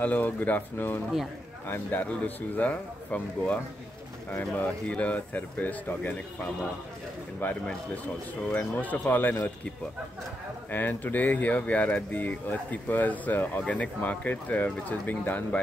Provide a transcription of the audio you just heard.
Hello, good afternoon. Yeah. I'm Daryl D'Souza from Goa. I'm a healer, therapist, organic farmer, environmentalist also, and most of all an Earthkeeper. And today here we are at the Earthkeepers organic market, which is being done by